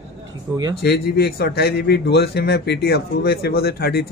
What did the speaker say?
ठीक हो गया। 6 GB 128 GB, dual SIM है, पीटीए अप्रूव है, सिर्फ और सिर्फ 33।